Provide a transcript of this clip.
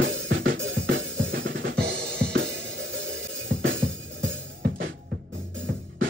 (no speech)